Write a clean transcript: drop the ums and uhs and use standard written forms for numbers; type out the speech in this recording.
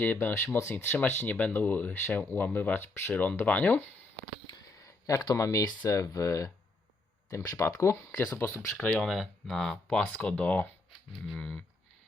Będą się mocniej trzymać i nie będą się ułamywać przy lądowaniu. Jak to ma miejsce w tym przypadku, gdzie są po prostu przyklejone na płasko do